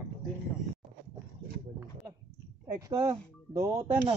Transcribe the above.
1 2 3।